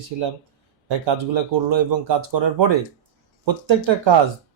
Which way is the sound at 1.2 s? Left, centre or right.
Right.